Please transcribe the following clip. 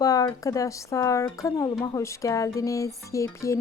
Arkadaşlar, kanalıma hoş geldiniz. Yepyeni